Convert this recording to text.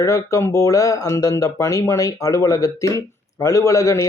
வழக்கம்போல அந்தந்த பணிமனை அலுவலகத்தில் அலுவலக.